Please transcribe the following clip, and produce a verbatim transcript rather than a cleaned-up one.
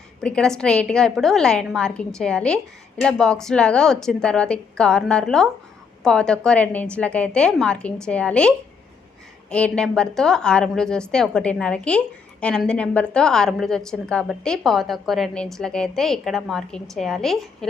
ఇప్పుడు ఇక్కడ స్ట్రైట్గా ఇప్పుడు లైన్ మార్కింగ్ చేయాలి. ఇలా బాక్స్ లాగా వచ్చిన తర్వాత కార్నర్లో పావు తక్కువ రెండు ఇంచులకైతే మార్కింగ్ చేయాలి. ఏడు నెంబర్తో ఆర్మ్ లూజ్ వస్తే ఒకటిన్నరకి, ఎనిమిది నెంబర్తో ఆర్మ్ లూజ్ వచ్చింది కాబట్టి పావు తక్కువ రెండు ఇంచులకైతే ఇక్కడ మార్కింగ్ చేయాలి.